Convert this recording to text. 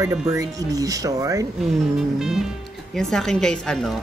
The bird edition. Yung sa akin, guys, ano,